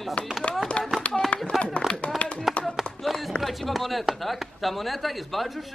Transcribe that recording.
No to fajnie, tak, tak, tak, wiesz co? To jest prawdziwa moneta, tak? Ta moneta jest bardzo.